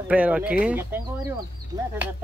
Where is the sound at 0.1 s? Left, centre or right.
Centre.